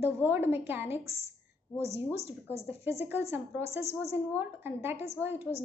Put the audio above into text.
The word mechanics was used because the physical some process was involved, and that is why it was